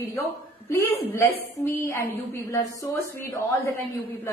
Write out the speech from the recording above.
Video. Please bless me, and you people are so sweet all the time. You people.